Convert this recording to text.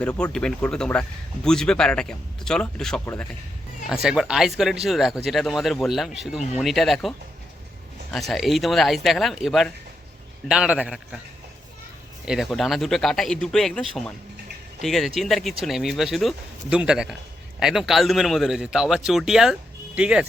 উপর ডিপেন্ড করবে, তোমরা বুঝবে পায়রাটা কেমন। তো চলো একটু শখ করে দেখাই। আচ্ছা, একবার আইস কোয়ালিটি শুধু দেখো, যেটা তোমাদের বললাম, শুধু মনিটা দেখো। আচ্ছা, এই তোমাদের আইস দেখালাম, এবার ডানাটা দেখা কাকা। এই দেখো ডানা দুটো কাটা, এই দুটোই একদম সমান, ঠিক আছে, চিন্তার কিচ্ছু নেই। আমি এবার শুধু দুমটা দেখা, একদম কালদুমের মধ্যে রয়েছে, তাও আবার চটিয়াল, ঠিক আছে।